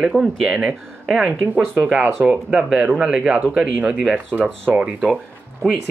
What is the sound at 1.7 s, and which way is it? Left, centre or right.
Speech, right.